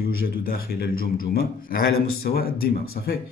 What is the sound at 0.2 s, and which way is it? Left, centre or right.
A man's voice, left.